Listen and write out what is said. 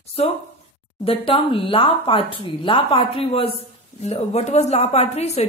So the term La Patrie was, what was La Patrie? So